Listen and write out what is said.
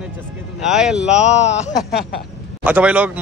आए अल्लाह। अच्छा भाई लोग।